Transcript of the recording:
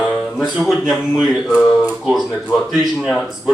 На сьогодні ми кожні 2 тижні збираємо.